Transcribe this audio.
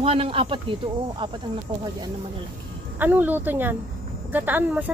Kuha ng apat dito, oh. Apat ang nakuha diyan na malalaki. Anong luto niyan? Gataan masarap.